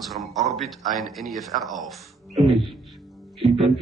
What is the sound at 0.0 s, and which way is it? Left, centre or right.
A man's voice, right.